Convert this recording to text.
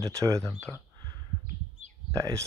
The two of them, but that is